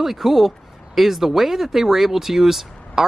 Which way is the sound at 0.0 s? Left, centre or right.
Centre.